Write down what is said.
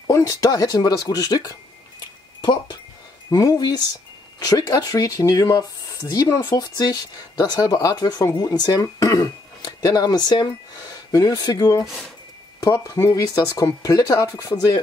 Und da hätten wir das gute Stück. Pop Movies Trick or Treat, die Nummer 57, das halbe Artwork vom guten Sam. Der Name Sam, Vinylfigur, Pop Movies, das komplette Artwork von